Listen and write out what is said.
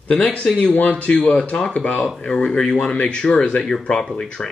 The next thing you want to talk about, or you want to make sure, is that you're properly trained.